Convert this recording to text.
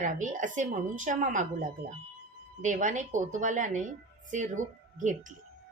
करावी असे म्हणून क्षमा मागू लागला. देवाने कोतवालाचे रूप घेतले.